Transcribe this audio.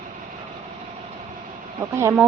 Odokké hemo.